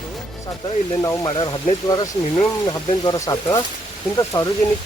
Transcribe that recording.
ಸಾತ ಇಲ್ಲಿ ನಾವು ಮಾಡ್ಯಾರ 15 ವರ್ಷ, ಮಿನಿಮಮ್ 15 ವರ್ಷ ಆತ. ಇಂಥ ಸಾರ್ವಜನಿಕ.